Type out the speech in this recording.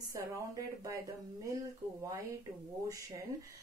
Surrounded by the milk white ocean.